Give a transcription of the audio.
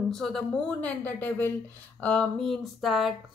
So the moon and the devil means that.